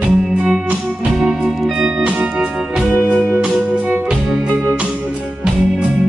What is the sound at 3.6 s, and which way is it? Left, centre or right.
Music, right.